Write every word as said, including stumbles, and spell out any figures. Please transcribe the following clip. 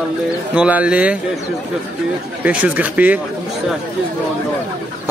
nol əlli beş yüz qırx bir beş yüz qırx bir altmış səkkiz nol nol.